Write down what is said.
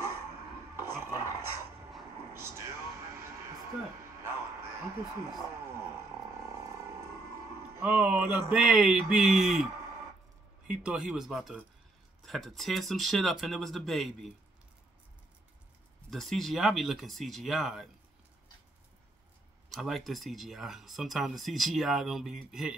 Uh-oh. What's that? I'm confused. Oh, the baby! He thought he was about to have to tear some shit up, and it was the baby. The CGI be looking CGI. I like the CGI. Sometimes the CGI don't be hitting.